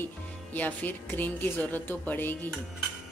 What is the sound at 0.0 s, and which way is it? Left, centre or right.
Speech, left.